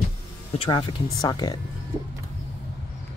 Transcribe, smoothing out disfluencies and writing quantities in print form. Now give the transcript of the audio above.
The traffic can suck it.